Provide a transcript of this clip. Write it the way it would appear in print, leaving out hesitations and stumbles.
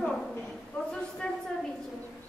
Roku, bo cóż serca bicie.